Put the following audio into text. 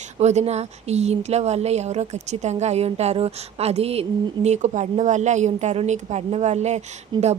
వదిన, ఈ ఇంట్లో వాళ్ళే ఎవరో ఖచ్చితంగా అయి ఉంటారు. అది నీకు పడిన వాళ్ళే అయి ఉంటారు. నీకు పడిన వాళ్ళే డబ్బు.